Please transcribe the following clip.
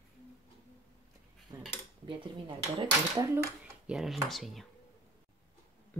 Bueno, voy a terminar de recortarlo y ahora os enseño.